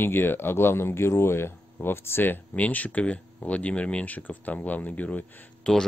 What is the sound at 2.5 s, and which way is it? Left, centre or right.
Speech, left.